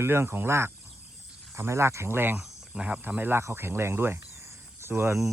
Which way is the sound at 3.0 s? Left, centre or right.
Right.